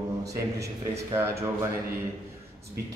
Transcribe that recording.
Semplice, fresca, giovane, di sbicchiare.